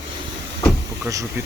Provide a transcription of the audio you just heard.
Покажу.